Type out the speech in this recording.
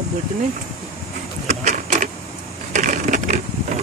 Buti ni.